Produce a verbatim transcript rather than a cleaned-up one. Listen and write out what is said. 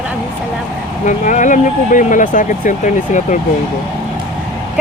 Maraming salamat. Ma'am, ah, alam niyo po ba yung Malasakit Center ni Senator Bong Go?